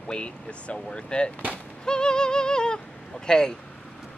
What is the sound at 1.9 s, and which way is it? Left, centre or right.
Music, centre.